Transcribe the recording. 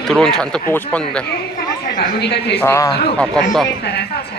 드론 잔뜩 보고 싶었는데 아, 아깝다.